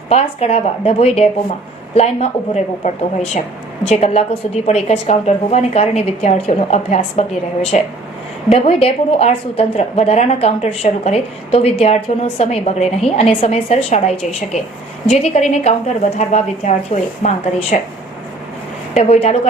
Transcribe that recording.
Pass કઢાવવા Dabhoi ડેપોમાં લાઇનમાં ઊભું રહેવું પડતું હોય છે, જે કલાકો સુધી પણ એક જ કાઉન્ટર હોવાને કારણે વિદ્યાર્થીઓનો અભ્યાસ બગડી રહ્યો છે. ડભોઈ ડેપોનું આળસુ તંત્ર વધારાના કાઉન્ટર શરૂ કરે તો વિદ્યાર્થીઓનો સમય બગડે નહીં અને સમયસર શાળાએ જઈ શકે, જેથી કરીને કાઉન્ટર વધારવા વિદ્યાર્થીઓએ માંગ કરી છે. ડભોઈ તાલુકા.